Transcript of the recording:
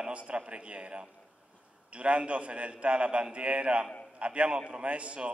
Nostra preghiera. Giurando fedeltà alla bandiera, abbiamo promesso.